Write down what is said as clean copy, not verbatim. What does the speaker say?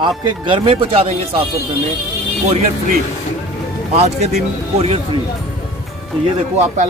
आपके घर में पहुंचा देंगे 700 रुपये में, कोरियर फ्री, आज के दिन कोरियर फ्री। तो ये देखो आप पहले।